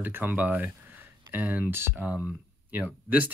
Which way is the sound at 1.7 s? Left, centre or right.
Right.